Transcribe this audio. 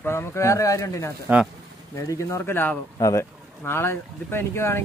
അപ്പൊ നമുക്ക് വേറെ കാര്യമുണ്ട് ഇതിനകത്ത്, മേടിക്കുന്നവർക്ക് ലാഭം. അതെ, നാളെ ഇതിപ്പോ എനിക്ക് വേണമെങ്കിൽ.